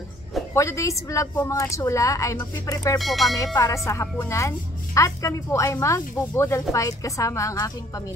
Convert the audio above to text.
For today's vlog po mga chula ay magpiprepare po kami para sa hapunan at kami po ay magbo-boodle fight kasama ang aking pamilya.